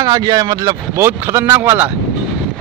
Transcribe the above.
आ गया है, मतलब बहुत खतरनाक वाला।